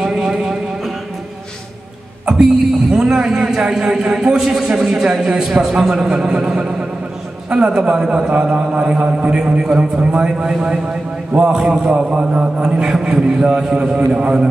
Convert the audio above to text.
अभी होना ये चाहिए कि कोशिश करनी चाहिए इस पर अमल करने। अल्लाह तबारक व तआला हमारे हाल पर रहम करम फरमाए। व आखिर दावाना अनिल हम्दुलिल्लाहि रब्बिल आलमीन।